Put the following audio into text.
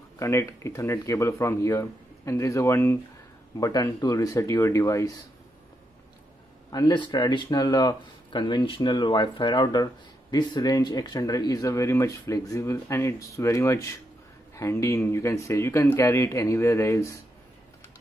connect Ethernet cable from here, and there is a one button to reset your device. Unless traditional conventional Wi-Fi router, this range extender is a very much flexible and it's very much handy. You can say you can carry it anywhere else.